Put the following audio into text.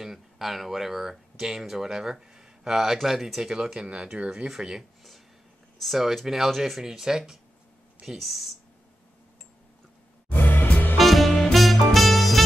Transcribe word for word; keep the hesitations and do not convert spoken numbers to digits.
I don't know, whatever, games or whatever. Uh, I'd gladly take a look and uh, do a review for you. So it's been L J for NewTech. Peace.